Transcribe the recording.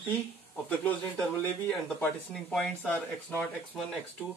P of the closed interval AB, and the partitioning points are x0, x1, x2.